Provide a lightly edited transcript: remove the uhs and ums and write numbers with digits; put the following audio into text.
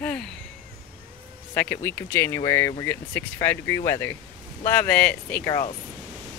Second week of January, and we're getting 65-degree weather. Love it. Stay girls.